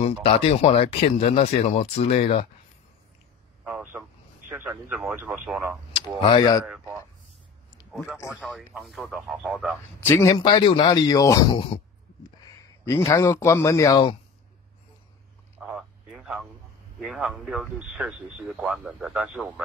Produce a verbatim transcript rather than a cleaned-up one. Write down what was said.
打电话来骗人那些什么之类的。哦，什先生，你怎么会这么说呢？我哎呀，华我在华侨银行做的好好的。今天拜六哪里有？银行都关门了。啊，银行银行六日确实是关门的，但是我们。